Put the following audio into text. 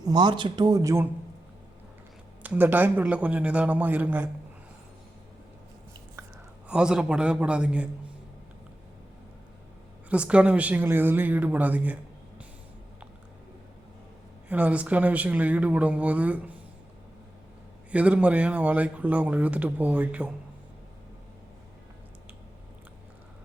March to June இந்த time பீரியடில் கொஞ்சம் நிதானமாக இருங்க. அவசரப்படவே படாதீங்க. ரிஸ்க்கான விஷயங்கள் எதுலையும் ஈடுபடாதீங்க. ஏன்னா ரிஸ்க்கான விஷயங்களில் ஈடுபடும் போது எதிர்மறையான வலைக்குள்ளே உங்களை இழுத்துட்டு போக வைக்கும்.